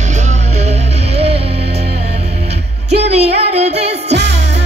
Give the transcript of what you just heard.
Get me out of this town.